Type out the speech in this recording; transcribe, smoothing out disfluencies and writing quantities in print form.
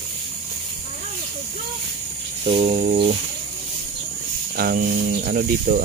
So ang ano dito,